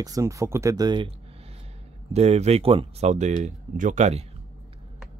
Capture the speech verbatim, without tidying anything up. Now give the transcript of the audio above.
Sunt făcute de, de Veikon sau de Giocari.